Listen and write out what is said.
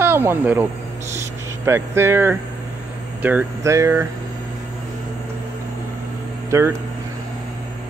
One little speck there, dirt there, dirt.